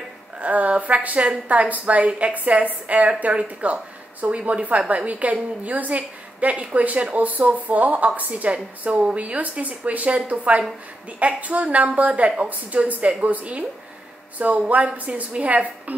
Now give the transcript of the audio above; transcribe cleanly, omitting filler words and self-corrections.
Fraction times by excess air theoretical. So we modify, but we can use it, that equation also for oxygen. So we use this equation to find the actual number that oxygens that goes in. So one, since we have